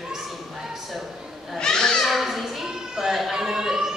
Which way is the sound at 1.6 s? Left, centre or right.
Centre.